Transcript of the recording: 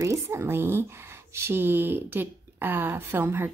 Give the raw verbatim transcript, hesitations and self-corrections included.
Recently, she did uh, film her.